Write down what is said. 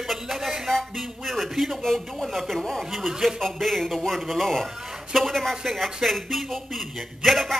But let us not be weary. Peter won't do nothing wrong. He was just obeying the word of the Lord. So what am I saying? I'm saying be obedient. Get up.